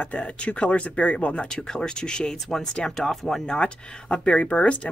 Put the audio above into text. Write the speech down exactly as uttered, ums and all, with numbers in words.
The two colors of berry, well, not two colors, two shades, one stamped off, one not, of Berry Burst.